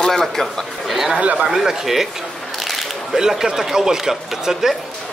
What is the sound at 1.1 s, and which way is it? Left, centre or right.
Speech, right.